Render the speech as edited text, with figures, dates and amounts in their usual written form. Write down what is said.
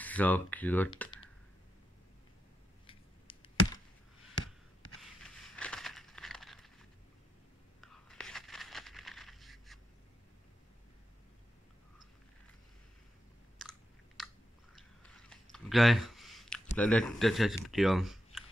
So cute. Okay, that's the video.